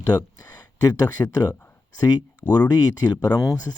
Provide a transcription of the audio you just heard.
तीर्थक्षेत्र श्री वरुडी येथील परमहंस.